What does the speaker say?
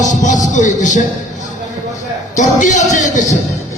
Pass কই দেশে? তোর কি আছে এই দেশে?